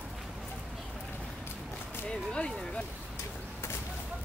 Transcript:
에이, 외가리네, 외가리.